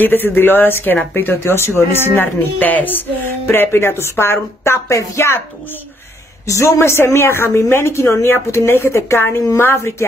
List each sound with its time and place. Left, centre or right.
0.0 s speech: left
6.4 s speech: left